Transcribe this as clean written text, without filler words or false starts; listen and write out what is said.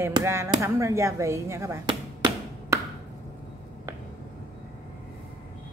Mềm ra nó thấm ra gia vị nha các bạn.